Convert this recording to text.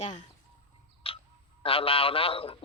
จ้ะ เอาลาวนะ